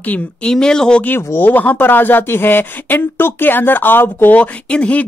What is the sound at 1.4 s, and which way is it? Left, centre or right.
Speech, left.